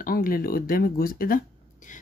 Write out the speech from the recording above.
Angle اللي قدام الجزء ده.